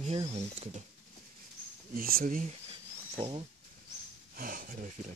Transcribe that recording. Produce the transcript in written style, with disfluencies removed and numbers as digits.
Here when it's gonna easily fall. Why do I feel like